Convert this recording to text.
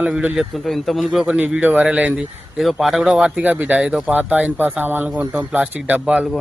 వీడియోలు చెప్తుంటావు. ఇంతకుముందు కూడా ఒక నీ వీడియో వైరల్ అయింది. ఏదో పాట కూడా వార్తగా బిడ్డ, ఏదో పాత ఇనుప సామాన్లు కొంటాం, ప్లాస్టిక్ డబ్బాలు.